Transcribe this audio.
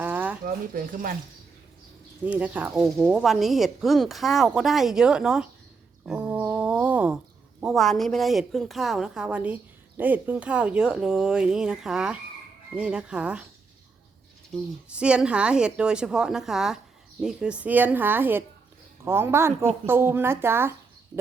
เพราะมีเป็นคือมัน นี่นะคะ โอ้โห วันนี้เห็ดพึ่งข้าวก็ได้เยอะเนาะ โอ้ เมื่อวานนี้ไม่ได้เห็ดพึ่งข้าวนะคะ วันนี้ได้เห็ดพึ่งข้าวเยอะเลยนี่นะคะ นี่นะคะ นี่เซียนหาเห็ดโดยเฉพาะนะคะ นี่คือเซียนหาเห็ดของบ้านกกตูมนะจ๊ะ